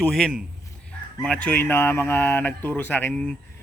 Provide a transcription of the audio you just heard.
Tiyuhin. Mga tiyuhin na mga nagturo sa akin.